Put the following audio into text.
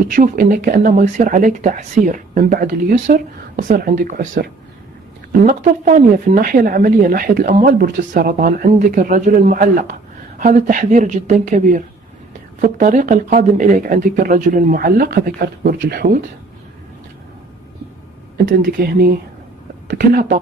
تشوف إنك كأنما يصير عليك تعسير، من بعد اليسر يصير عندك عسر. النقطة الثانية في الناحية العملية، ناحية الأموال، برج السرطان عندك الرجل المعلق، هذا تحذير جدا كبير. في الطريق القادم إليك عندك الرجل المعلق، هذا كارت برج الحوت. أنت عندك هني كلها.